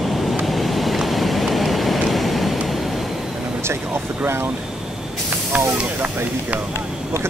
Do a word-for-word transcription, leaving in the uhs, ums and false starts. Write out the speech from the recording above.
And I'm gonna take it off the ground. Oh, look at that baby go. Look at